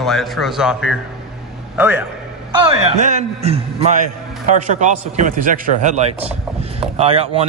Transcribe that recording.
Light it throws off here. Oh yeah. Oh yeah. And then my Powerstroke also came with these extra headlights. I got one.